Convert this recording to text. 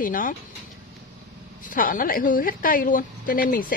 Thì nó sợ nó lại hư hết cây luôn, cho nên mình sẽ.